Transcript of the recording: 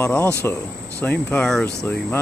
Also, same power as the